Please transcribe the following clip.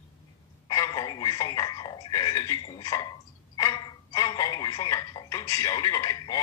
香港匯豐銀行嘅一啲股份。香港匯豐銀行都持有呢個平安。